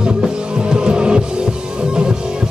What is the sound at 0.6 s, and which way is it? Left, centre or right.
Music, centre.